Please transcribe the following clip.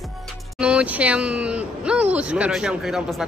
Ну, чем... Ну, лучше, короче. Чем когда мы познакомились.